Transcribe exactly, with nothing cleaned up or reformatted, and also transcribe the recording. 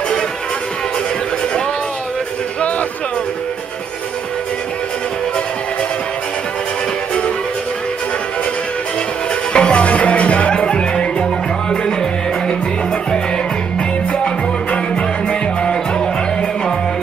Oh, this is awesome!